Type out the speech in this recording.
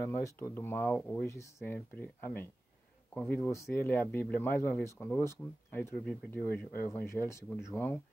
Nós todo mal, hoje e sempre. Amém. Convido você a ler a Bíblia mais uma vez conosco. A leitura bíblica de hoje é o Evangelho segundo João,